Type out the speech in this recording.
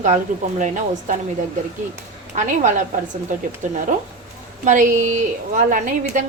గాలి రూపంలో అయినా వస్తాను మీ దగ్గరికి అని వాళ్ళ పర్సన్తో చెప్తున్నారు. మరి వాళ్ళు అనే విధంగా.